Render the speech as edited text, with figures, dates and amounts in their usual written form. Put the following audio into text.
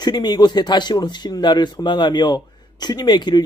주님이 이곳에 다시 오시는 날을 소망하며 주님의 길을